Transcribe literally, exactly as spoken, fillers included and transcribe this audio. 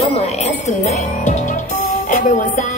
On my ass tonight. Everyone.